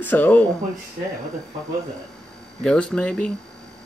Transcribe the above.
So. Holy shit, what the fuck was that? Ghost, maybe?